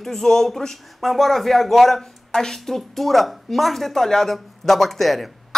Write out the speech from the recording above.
Outros, mas bora ver agora a estrutura mais detalhada da bactéria.